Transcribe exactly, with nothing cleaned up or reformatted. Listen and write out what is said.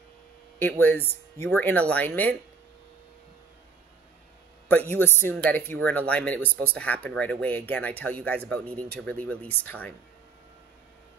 It was you were in alignment, but you assumed that if you were in alignment, it was supposed to happen right away. Again, I tell you guys about needing to really release time.